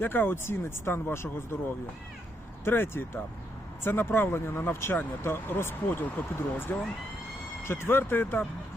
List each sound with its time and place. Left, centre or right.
0.0 s speech: left
2.6 s speech: left